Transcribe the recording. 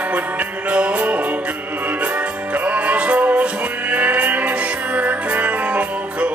Would do no good, 'cause those winds sure can blow cold.